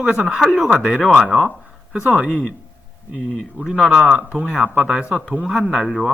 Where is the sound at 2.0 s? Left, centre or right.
Centre.